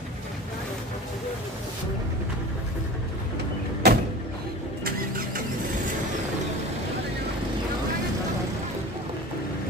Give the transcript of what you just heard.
(no speech)